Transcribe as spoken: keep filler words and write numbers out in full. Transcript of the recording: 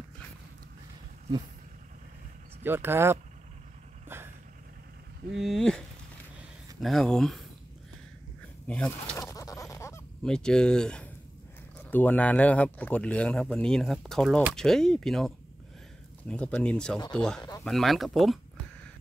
สุดยอดครับ นะครับผม นี่ครับ ไม่เจอ ตัวนานแล้วครับปรากฏเหลืองนะครับวันนี้นะครับเข้ารอบเฉยพี่น้อง นี่ก็ปลานิลสองตัวมันๆครับผม